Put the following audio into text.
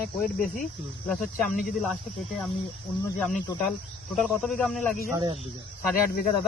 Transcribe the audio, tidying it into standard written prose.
Wait বেশি, plus হচ্ছে আপনি যদি লাস্টে কেটে আপনি অন্য যে আপনি টোটাল কত বিঘা আপনি লাগিয়েছেন? 8.5 বিঘা। 8.5 বিঘা দাদা।